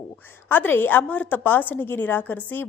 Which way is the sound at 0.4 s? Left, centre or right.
Left.